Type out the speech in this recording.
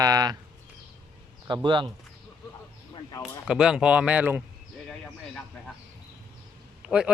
กระเบื้อง มันเก่านะ กระเบื้องพอแม่ลุง เดี๋ยวยังไม่ได้นับเลยฮะ โอ้ย